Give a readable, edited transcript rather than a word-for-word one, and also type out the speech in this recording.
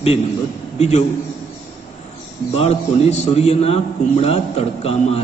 2 number બીજો, બાળકોને સૂર્યના કુમળા તડકામાં.